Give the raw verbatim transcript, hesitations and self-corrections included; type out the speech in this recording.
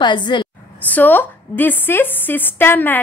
puzzle. So this is systematic.